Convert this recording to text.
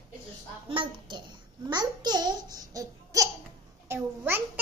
Monkey, monkey, it.